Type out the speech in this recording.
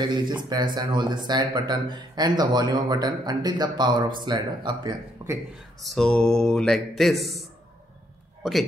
Glitches, press and hold the side button and the volume button until the power off slider appear. Okay, so like this. Okay.